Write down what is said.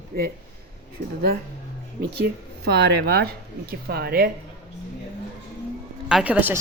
Ve şurada da Mickey fare var. Mickey fare. Arkadaşlar.